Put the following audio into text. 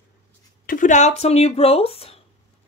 To put out some new growth.